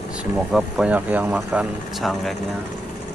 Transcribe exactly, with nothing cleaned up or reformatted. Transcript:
Semoga banyak yang makan cangkeknya.